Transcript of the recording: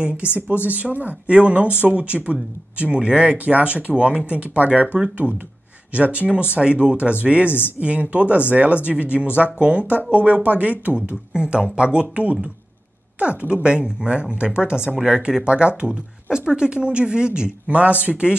Tem que se posicionar. Eu não sou o tipo de mulher que acha que o homem tem que pagar por tudo. Já tínhamos saído outras vezes e em todas elas dividimos a conta ou eu paguei tudo. Então, pagou tudo? Tá, tudo bem, né? Não tem importância a mulher querer pagar tudo. Mas por que que não divide? Mas fiquei